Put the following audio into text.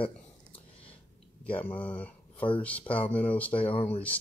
Got my first Palmetto State Armory.